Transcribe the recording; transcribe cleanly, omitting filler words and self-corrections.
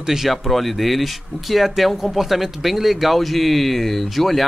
Proteger a prole deles, o que é até um comportamento bem legal de olhar.